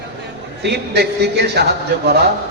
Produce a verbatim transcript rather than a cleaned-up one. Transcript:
তিন ব্যক্তিকে সাহায্য করা।